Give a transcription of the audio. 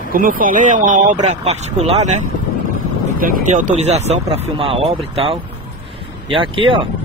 Como eu falei, é uma obra particular, né? Eu tenho que ter autorização para filmar a obra e tal. E aqui, ó,